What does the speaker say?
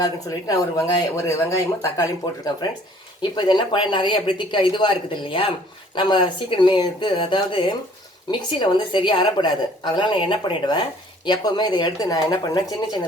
இருக்குன்னு சொல்லிட்டு நான் ஒரு வெங்காயமும் தக்காளியும் போட்டிருக்கேன் ஃப்ரெண்ட்ஸ். இப்போ இது என்ன பண்ண, நிறைய அப்படி திக்கா இதுவாக இருக்குது இல்லையா, நம்ம சீக்கிரமே இது அதாவது மிக்சியில் வந்து சரியாக அரைப்படாது. அதனால் நான் என்ன பண்ணிவிடுவேன், எப்போவுமே இதை எடுத்து நான் என்ன பண்ணுவேன், சின்ன சின்ன.